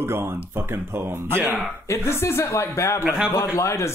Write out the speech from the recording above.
Vogon fucking poems. Yeah. I mean, this isn't like bad. Like Bud Light is.